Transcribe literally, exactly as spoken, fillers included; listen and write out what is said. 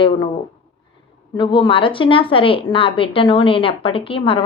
నువ్వు. నువ్వు మరచినా సరే నా బిడ్డను నేను ఎప్పటికీ మరవ.